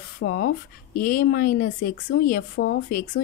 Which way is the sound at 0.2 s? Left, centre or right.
Left.